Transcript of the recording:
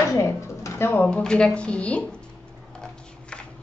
Projeto. Então, ó, vou vir aqui.